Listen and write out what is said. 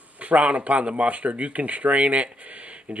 frown upon the mustard. You can strain it and